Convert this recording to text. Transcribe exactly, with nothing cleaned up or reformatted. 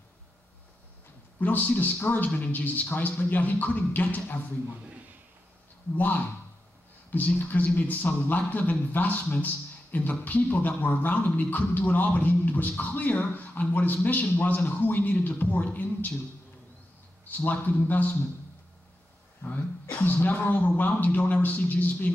We don't see discouragement in Jesus Christ, but yet he couldn't get to everyone. Why? Because he, because he made selective investments in the people that were around him, and he couldn't do it all, but he was clear on what his mission was and who he needed to pour it into. Selective investment. All right? He's never overwhelmed. You don't ever see Jesus being